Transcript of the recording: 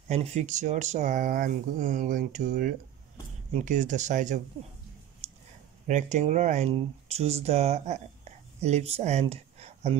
And features, I'm going to increase the size of rectangular and choose the ellipse, and I'm